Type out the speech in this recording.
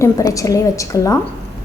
டெம்பரேச்சர்லேயே வச்சுக்கலாம்.